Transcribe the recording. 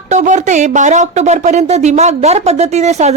October ते 12 October पर्यंत दिमाखदार पद्धतीने साजरा.